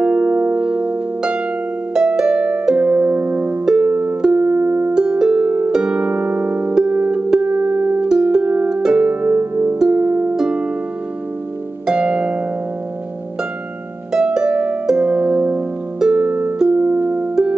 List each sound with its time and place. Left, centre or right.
0.0 s music: right
2.0 s harp: centre; by 3.5 s right
3.6 s music: centre
4.9 s music: centre
5.7 s harp: centre
6.7 s music: centre
8.1 s music: centre
8.8 s harp: centre; by 9.8 s right
9.8 s harp: centre
10.0 s music: right
11.8 s harp: centre
14.1 s harp: centre
16.0 s music: centre
16.8 s music: right